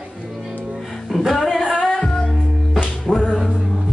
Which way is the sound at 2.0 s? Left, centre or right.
Left.